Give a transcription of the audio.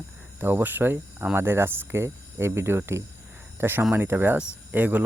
তো অবশ্যই আমাদের আজকে এই ভিডিওটি। তো সম্মানিত ব্যাস, এগুলো।